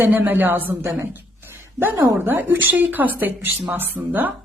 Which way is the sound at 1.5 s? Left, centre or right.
Right.